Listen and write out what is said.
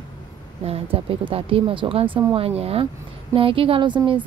Nah, cabaiku tadi masukkan semuanya. Nah, ini kalau semisal